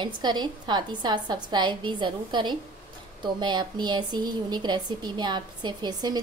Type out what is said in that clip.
करें, साथ ही साथ सब्सक्राइब भी ज़रूर करें। तो मैं अपनी ऐसी ही यूनिक रेसिपी में आपसे फिर से मिल।